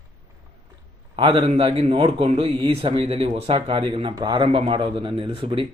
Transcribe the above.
ಆದ್ದರಿಂದಾಗಿ ನೋಡಿಕೊಂಡು ಈ ಸಮಯದಲ್ಲಿ ಹೊಸ ಕಾರ್ಯಗಳನ್ನ ಪ್ರಾರಂಭ ಮಾಡೋದನ್ನು ನಿಲ್ಲಿಸಿಬಿಡಿ.